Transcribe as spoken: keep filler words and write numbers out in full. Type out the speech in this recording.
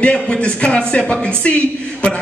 Depth with this concept I can see, but I